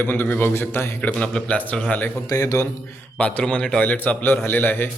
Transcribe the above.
पण तुम्ही बघू शकता, इकडे पण आपलं प्लास्टर राहिलं आहे. फक्त हे दोन बाथरूम आणि टॉयलेटचं आपलं राहिलेलं आहे.